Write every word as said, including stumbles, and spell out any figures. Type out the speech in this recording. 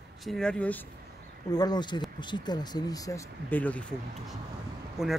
Cinerario es un lugar donde se depositan las cenizas de los difuntos. Una